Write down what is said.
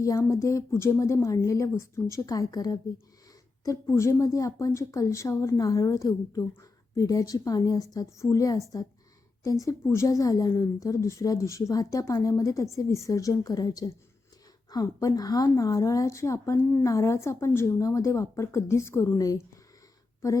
यामध्ये पूजेमध्ये मांडलेल्या वस्तूंचे काय करावे? तर पूजेमध्ये आपण जे कलशावर नारळ ठेवतो, विड्याची पाने असतात, फुले असतात, त्यांचे पूजा झाल्यानंतर दुसऱ्या दिवशी वाहत्या पाण्यामध्ये त्याचे विसर्जन करायचे. हां, पण हा नारळाचा आपण जेवणामध्ये वापर कधीच करू नये. परत.